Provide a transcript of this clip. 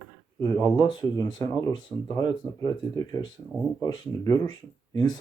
Allah sözünü sen alırsın, hayatına pratiğe dökersin, onun karşılığını görürsün. İnsan